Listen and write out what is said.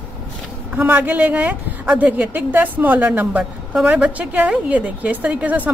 हम आगे ले गए हैं। अब देखिए tick the smaller number, तो हमारे बच्चे क्या है, ये देखिए इस तरीके से।